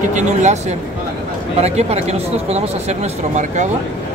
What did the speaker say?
Que tiene un láser. ¿Para qué? Para que nosotros podamos hacer nuestro marcado.